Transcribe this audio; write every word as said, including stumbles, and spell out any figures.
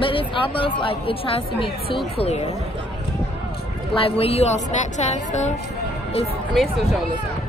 But it's almost like it tries to be too clear. Like when you on Snapchat and stuff. It's, I mean, it's still show listen.